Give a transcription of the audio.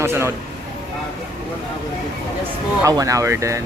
Sunod? 1 hour din. Yes po. Ah, 1 hour din.